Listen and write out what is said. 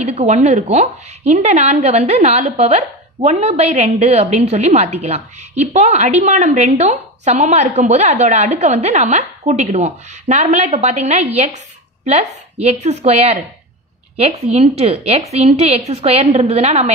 இதுக்கு 1 இருக்கும். இந்த 4 வந்து 4 பவர் 1/2 அப்படின்னு சொல்லி மாற்றிக்கலாம். இப்போ அடிமானம் ரெண்டும் சமமாக இருக்கும்போது அதோட அடுக்கை வந்து நாம கூட்டிக்கிடுவோம். நார்மலாக இப்போ பார்த்தீங்கன்னா x plus x square, x into x into x ஸ்கொயர்னு இருந்ததுன்னா நம்ம